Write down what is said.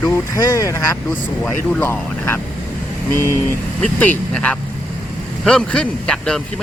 ดูเท่นะครับ ดูสวยดูหล่อนะครับ มีมิตินะครับ เพิ่มขึ้นจากเดิมที่